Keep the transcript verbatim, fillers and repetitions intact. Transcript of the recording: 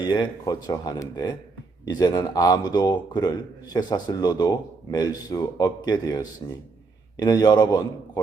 거처하는데 이제는 아무도 그를 쇠사슬로도 맬 수 없게 되었으니 이는 여러 번.